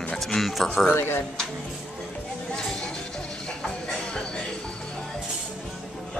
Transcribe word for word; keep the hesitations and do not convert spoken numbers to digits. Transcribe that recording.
That's mm for her. Really good.